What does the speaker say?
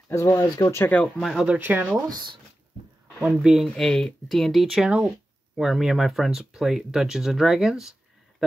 As well as go check out my other channels. One being a D&D channel where me and my friends play Dungeons & Dragons.